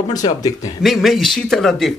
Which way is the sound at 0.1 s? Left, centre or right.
Centre.